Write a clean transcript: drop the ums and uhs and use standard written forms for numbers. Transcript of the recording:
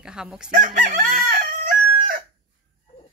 Kahamok sili.